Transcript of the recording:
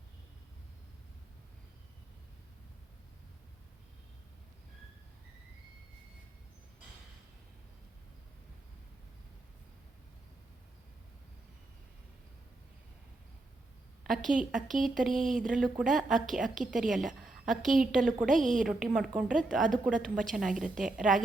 ಅಕ್ಕಿ ತರಿ ಇದರಲ್ಲೂ ಕೂಡ ಅಕ್ಕಿ ತರಿ ಅಲ್ಲ, ಅಕ್ಕಿ ಹಿಟ್ಟಲ್ಲೂ ಕೂಡ ಈ ರೊಟ್ಟಿ ಮಾಡಿಕೊಂಡ್ರೆ ಅದು ಕೂಡ ತುಂಬ ಚೆನ್ನಾಗಿರುತ್ತೆ. ರಾಗಿ.